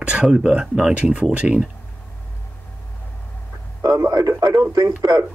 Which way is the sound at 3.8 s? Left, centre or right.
Right.